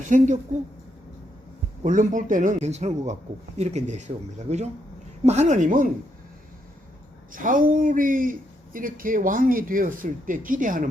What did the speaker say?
잘생겼고 얼른 볼 때는 괜찮은 것 같고 이렇게 내세웁니다. 그죠? 그럼 하나님은 사울이 이렇게 왕이 되었을 때 기대하는